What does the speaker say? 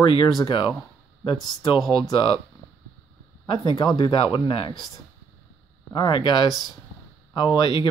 Years ago that still holds up. I think I'll do that one next. All right, guys. I will let you get